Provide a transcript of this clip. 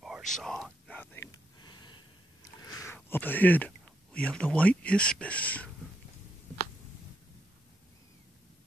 Or saw nothing. Up ahead, we have the white Ispis.